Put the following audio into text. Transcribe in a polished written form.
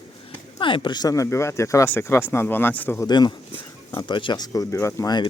А і прийшли на бювет якраз на 12 годину, на той час, коли бювет має.